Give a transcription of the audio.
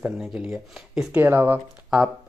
करने के लिए। इसके अलावा आप